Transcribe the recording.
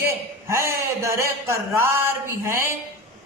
ये हैदर कर्रार भी हैं।